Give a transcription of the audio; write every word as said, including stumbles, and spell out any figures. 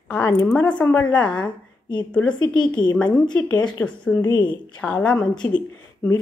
ఆ నిమ్మరసం వల్ల ఈ తులసి టీకి మంచి టేస్ట్ వస్తుంది, చాలా మంచిది.